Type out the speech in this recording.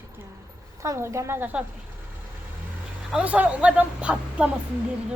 Ya. Tamam, görmezlerse okey. Ama sonra olay ben patlamasın diye.